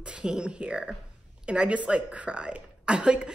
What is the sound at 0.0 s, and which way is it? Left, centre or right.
A woman's voice, right.